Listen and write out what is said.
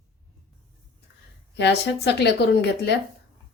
ह्या अशा चकल्या करून घेतल्यात.